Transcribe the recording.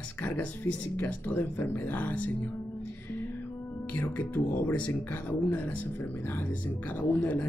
Las cargas físicas, toda enfermedad, Señor. Quiero que tú obres en cada una de las enfermedades, en cada una de las